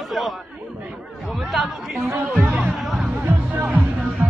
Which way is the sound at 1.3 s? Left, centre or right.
Centre.